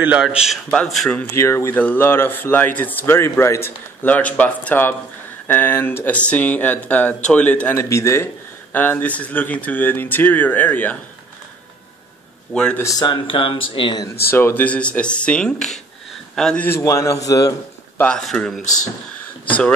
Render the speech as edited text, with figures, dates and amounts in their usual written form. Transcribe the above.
Large bathroom here with a lot of light. It's very bright. Large bathtub and a sink, a toilet and a bidet. And this is looking to an interior area where the sun comes in. So this is a sink and this is one of the bathrooms. So.